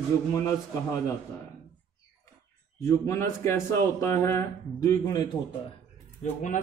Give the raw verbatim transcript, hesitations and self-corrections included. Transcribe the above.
युग्मनज कहा जाता है। युग्मनज कैसा होता है? द्विगुणित होता है। युग्मनज।